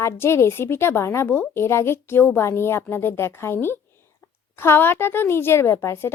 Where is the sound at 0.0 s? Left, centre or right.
Left.